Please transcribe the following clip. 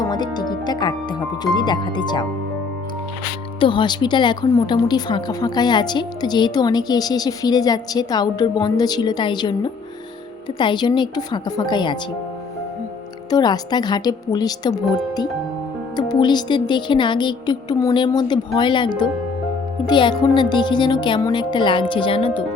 তোমাদের টিকিটটা কাটতে হবে যদি দেখাতে চাও। তো হসপিটাল এখন মোটামুটি ফাঁকা ফাঁকাই আছে। তো যেহেতু অনেকে এসে এসে ফিরে যাচ্ছে, তো আউটডোর বন্ধ ছিল তাই জন্য একটু ফাঁকা ফাঁকাই আছে। তো রাস্তাঘাটে পুলিশ তো ভর্তি। তো পুলিশদের দেখে না আগে একটু একটু মনের মধ্যে ভয় লাগতো, কিন্তু এখন না দেখে যেন কেমন একটা লাগছে জানো তো।